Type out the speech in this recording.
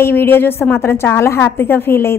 ఈ వీడియో చూస్తే మాత్రం చాలా హ్యాపీగా ఫీల్ అయ్యింది.